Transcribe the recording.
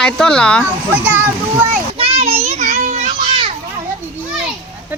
ายต้นเหรอ ดาวด้วย